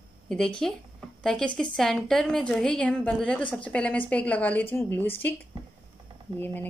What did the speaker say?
ये देखिए, ताकि इसके सेंटर में जो है ये हमें बंद हो जाए। तो सबसे पहले मैं इस पर एक लगा लेती हूँ ग्लू स्टिक। ये मैंने।